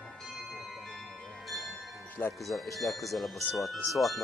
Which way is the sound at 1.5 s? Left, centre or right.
Centre.